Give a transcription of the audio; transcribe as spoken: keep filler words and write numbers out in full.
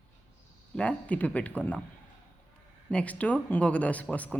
ఇలా తిప్పి పెట్టుకుందాం. నెక్స్ట్ ఇంకొక దోశ పోసుకుందాం.